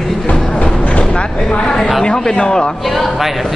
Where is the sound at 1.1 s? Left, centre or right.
Left.